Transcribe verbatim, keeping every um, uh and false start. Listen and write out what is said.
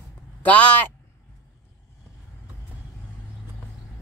God.